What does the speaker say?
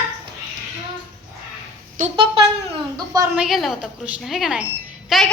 तू पप्पा दुपारनं गेला होता कृष्ण, आहे का नाही? काय?